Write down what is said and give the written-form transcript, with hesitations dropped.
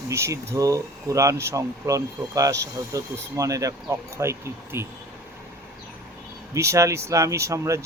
বিশুদ্ধ কুরআন সংকলন প্রকাশ হযরত উসমানের এক অক্ষয় কীর্তি। বিশাল ইসলামী সাম্রাজ্য।